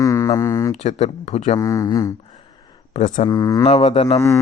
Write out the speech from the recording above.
చతుర్భుజం ప్రసన్నవదనం.